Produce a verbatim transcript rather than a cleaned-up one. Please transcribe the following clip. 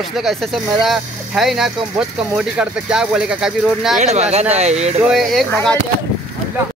लोग ऐसे से मेरा है ना, बहुत कॉमेडी करते, क्या बोलेगा, कभी रोना कभी एड भगाता हंसना। है, एड तो एक भगाता है।